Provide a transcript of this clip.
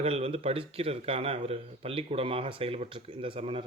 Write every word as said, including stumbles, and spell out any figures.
வந்து படிக்கிறதுக்கான ஒரு பள்ளிக்கூடமாக செயல்பட்டிருக்கு இந்த சமணர்.